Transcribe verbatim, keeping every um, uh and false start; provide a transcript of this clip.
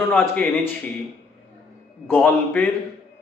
জন্য আজকে এনেছি গল্পের।